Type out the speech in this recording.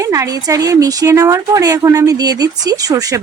নাড়িয়ে চাড়িয়ে মিশিয়ে নেওয়ার পরে এখন আমি দিয়ে দিচ্ছি সর্ষে।